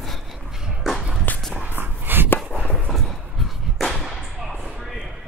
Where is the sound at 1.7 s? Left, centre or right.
Right.